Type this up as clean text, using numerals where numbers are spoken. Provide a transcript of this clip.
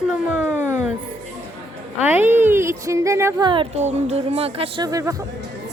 Tatlımız. Ay, içinde ne var dondurma? Kaşığı ver bakalım.